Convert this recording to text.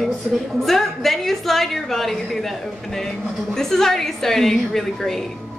So then you slide your body through that opening. This is already starting really great.